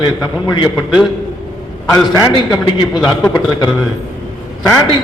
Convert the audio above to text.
முன்மொழியப்பட்டு அது ஸ்டாண்டிங் கமிட்டிக்கு இப்போது அனுப்பப்பட்டிருக்கிறது. ஸ்டாண்டிங்.